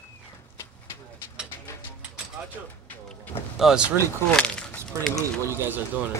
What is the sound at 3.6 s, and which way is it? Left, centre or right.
Speech, centre.